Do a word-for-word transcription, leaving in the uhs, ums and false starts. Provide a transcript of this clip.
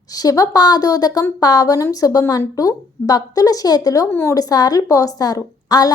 శివపాదోదకం పావనం శుభం అంటూ భక్తుల చేతిలో మూడుసార్లు పోస్తారు. అలా.